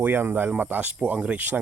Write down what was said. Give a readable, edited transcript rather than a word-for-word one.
Yan dahil mataas po ang reach ng